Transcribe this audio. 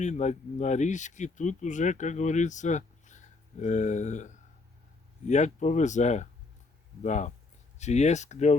На річці тут уже, як говориться, як повезе. Да. Чи є кльов.